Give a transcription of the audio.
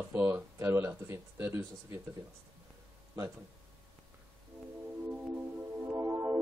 På hva du har lært er fint. Det du syns er fint, er finest. Nei takk.